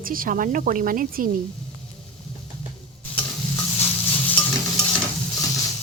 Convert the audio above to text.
সামান্য পরিমাণে চিনি।